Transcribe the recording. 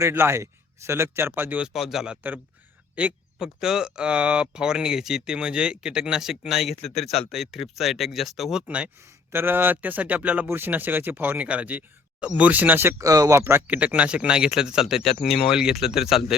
रेडला आहे, सलग 4-5 दिवस पाऊस झाला तर एक फक्त फवारणी घ्यायची, ते म्हणजे कीटकनाशक नाही घेतलं तरी चालतं आहे, थ्रिपचा अटॅक जास्त होत नाही. तर त्यासाठी आपल्याला बुरशीनाशकाची फवारणी करायची. बुरशीनाशक वापरा, कीटकनाशक नाही घेतलं तर चालतं, त्यात निम ऑइल घेतलं तरी चालतं.